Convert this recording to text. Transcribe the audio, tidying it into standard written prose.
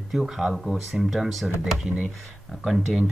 त्यो खालको सिम्टम्सहरू देखिने कन्टेन्ट।